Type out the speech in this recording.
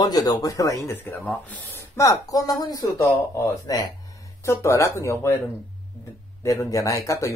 根性で覚えればいいんですけども。まあ、こんな風にするとですね、ちょっとは楽に覚えるんじゃないかという。